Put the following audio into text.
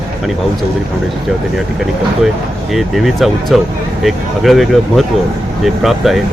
आणि भाऊ चौधरी फाउंडेशनच्या वतीने या ठिकाणी करतोय. हे देवीचा उत्सव एक आगळं वेगळं महत्त्व जे प्राप्त आहे.